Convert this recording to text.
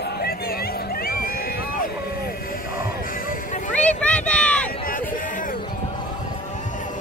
Free Britney!